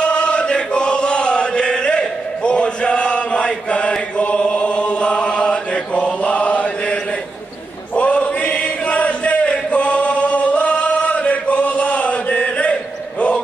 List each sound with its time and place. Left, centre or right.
0.0 s chant: left